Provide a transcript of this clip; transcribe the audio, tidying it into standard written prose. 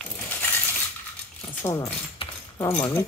あ、そうなの。ママ見。